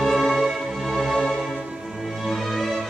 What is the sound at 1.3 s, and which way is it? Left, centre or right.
Music, centre.